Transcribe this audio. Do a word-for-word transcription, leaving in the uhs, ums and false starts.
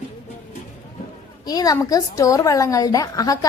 ഇനി നമുക്ക് സ്റ്റോർ വള്ളങ്ങളുടെ അഹക്ക.